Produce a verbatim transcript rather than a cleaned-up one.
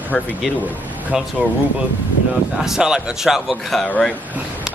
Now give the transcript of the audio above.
Perfect getaway. Come to Aruba, you know what I'm saying? I sound like a travel guy, right?